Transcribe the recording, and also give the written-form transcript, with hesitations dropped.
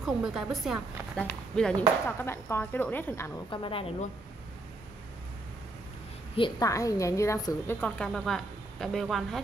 Megapixel. Đây, bây giờ những sẽ cho các bạn coi cái độ nét hình ảnh của camera này luôn. Hiện tại thì nhà Như đang sử dụng cái con camera KB1 H.